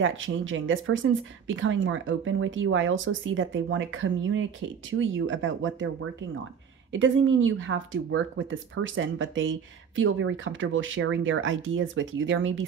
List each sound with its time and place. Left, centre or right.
0.0 s speech: right